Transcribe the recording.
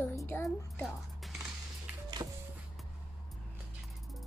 Vidanta.